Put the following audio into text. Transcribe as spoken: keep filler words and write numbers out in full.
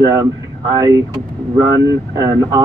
Um, I run an